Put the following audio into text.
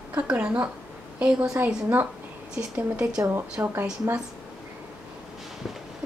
カクラの英語サイズのシステム手帳を紹介します。